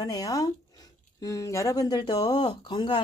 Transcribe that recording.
그러네요. 여러분들도 건강.